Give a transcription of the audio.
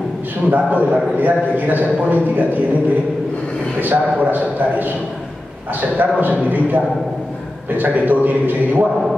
Es un dato de la realidad. Que quiera hacer política tiene que empezar por aceptar eso. Aceptar no significa pensar que todo tiene que seguir igual.